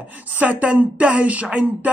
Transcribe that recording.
ستندهش عندما.